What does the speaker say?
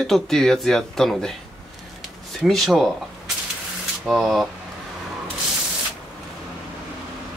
トっていうやつやったので、セミシャワー。ああ。